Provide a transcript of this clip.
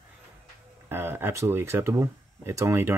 Absolutely acceptable. It's only during